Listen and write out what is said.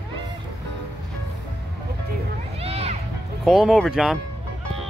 Call him over, John.